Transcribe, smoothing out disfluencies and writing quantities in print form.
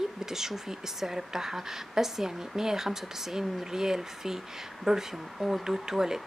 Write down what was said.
بتشوفي السعر بتاعها. بس يعني 195 ريال في perfume eau de toilette.